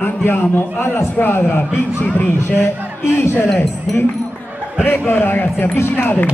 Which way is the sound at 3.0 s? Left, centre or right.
Left.